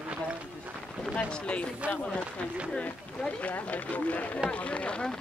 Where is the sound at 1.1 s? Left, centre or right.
Left.